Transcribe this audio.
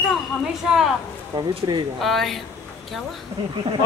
तो हमेशा पवित्र ही रहा। क्या हुआ?